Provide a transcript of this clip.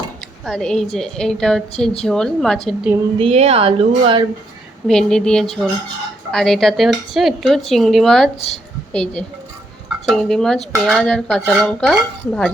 আর এই যে এইটা হচ্ছে ঝোল, মাছের ডিম দিয়ে আলু আর ভেন্ডি দিয়ে ঝোল। আর এটাতে হচ্ছে একটু চিংড়ি মাছ, এই যে চিংড়ি মাছ, পেঁয়াজ আর কাঁচা লঙ্কা ভাজা।